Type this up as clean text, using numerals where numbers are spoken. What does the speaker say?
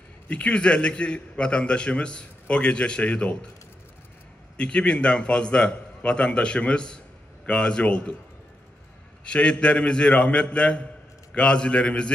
252 vatandaşımız o gece şehit oldu. 2000'den fazla vatandaşımız gazi oldu. Şehitlerimizi rahmetle, gazilerimizi